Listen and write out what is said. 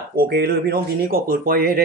โอเคเลยพี่น้องทีนี้ก็เปิดไฟให้